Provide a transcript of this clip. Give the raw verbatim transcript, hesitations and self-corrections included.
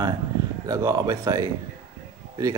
แล้วก็เอาไปใส่ วิธี